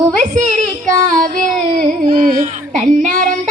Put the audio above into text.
പൂവശ്ശേരിക്കാവിൽ തന്നാരം.